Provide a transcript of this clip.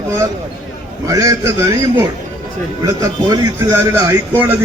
മഴയത്ത് നനയുമ്പോൾ ഇവിടുത്തെ പോലീസുകാരുടെ ഹൈക്കോടതി.